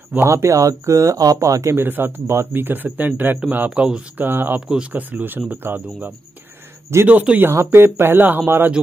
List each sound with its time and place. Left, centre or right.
0.2 s speech: right
1.8 s speech: right
3.7 s speech: centre
4.2 s speech: right
4.6 s speech: centre
4.9 s speech: right